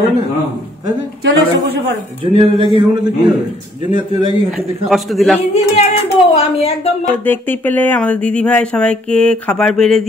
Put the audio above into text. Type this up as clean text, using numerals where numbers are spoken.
চলে এসো, বসে পড়ো। জুনিয়র র্যাগিং হবে না তো কি হবে? জুনিয়র তো র্যাগিং হচ্ছে, দেখা। কষ্ট দিলাম। ইঞ্জিনিয়ারের বউ আমি একদম। তো দেখতেই পেলে আমাদের দিদিভাই সবাইকে খাবার বেড়ে।